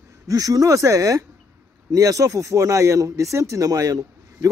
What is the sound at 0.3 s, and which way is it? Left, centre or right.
Speech, right.